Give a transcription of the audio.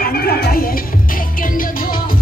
弹跳表演。